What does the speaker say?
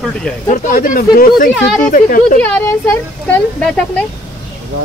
Sir, आज नवजोत सिंह सिद्धू। सिद्धू जी आ रहे हैं सर कल बैठक में।